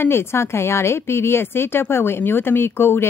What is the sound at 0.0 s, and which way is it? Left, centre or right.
Speech, left.